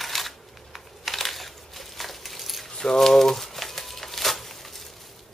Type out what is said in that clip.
So